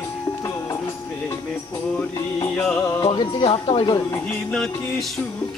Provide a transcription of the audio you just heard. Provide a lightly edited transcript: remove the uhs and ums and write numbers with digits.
তোর প্রেমে পড়িয়া। পকেট থেকে হাতটা বাই করে। তুই নাকি সুখ।